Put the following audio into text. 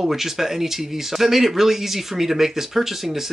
With just about any TV. So that made it really easy for me to make this purchasing decision.